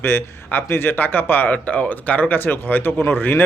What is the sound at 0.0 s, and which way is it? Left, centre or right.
Speech, left.